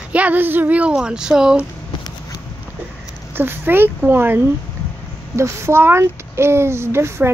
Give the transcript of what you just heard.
Yeah, this is a real one. So the fake one, the font is different.